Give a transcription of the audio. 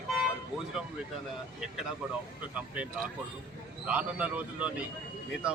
వాళ్ళ భోజనం విధాన ఎక్కడా కూడా ఒక్క కంప్లైంట్ రాకూడదు. రానున్న రోజుల్లోని మిగతా.